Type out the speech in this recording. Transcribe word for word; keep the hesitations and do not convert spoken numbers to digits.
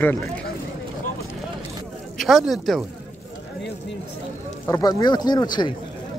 لك. شحال انت؟ أربعمية واثنين وتسعين.